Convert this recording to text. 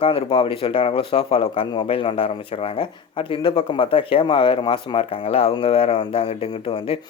உட்காந்துருப்போம் அப்படின்னு சொல்லிட்டு அவங்க சோஃபாவில் உட்காந்து மொபைல் நோண்ட ஆரம்பிச்சிடுறாங்க. அடுத்து இந்த பக்கம் பார்த்தா ஹேமா வேறு மாசமாக இருக்காங்கல்ல, அவங்க வேறு வந்து அங்கிட்டு இங்கிட்டும் வந்து.